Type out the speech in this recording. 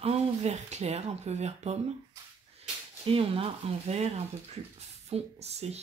Un vert clair, un peu vert pomme. Et on a un vert un peu plus foncé.